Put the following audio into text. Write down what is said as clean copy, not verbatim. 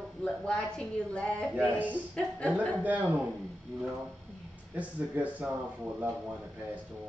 Watching you laughing. Yes. And looking down on you, you know. This is a good song for a loved one that passed on.